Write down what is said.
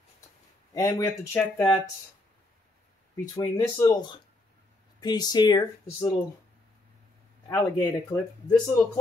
And we have to check that between this little piece here, this little alligator clip, this little